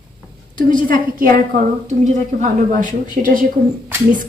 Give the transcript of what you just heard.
তুমি যে তাকে কেয়ার করো, তুমি যে তাকে ভালোবাসো, সেটা সে খুব মিস।